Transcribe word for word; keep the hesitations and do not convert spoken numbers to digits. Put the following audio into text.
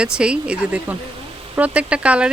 রয়েছেই। এই যে দেখুন, প্রত্যেকটা কালার।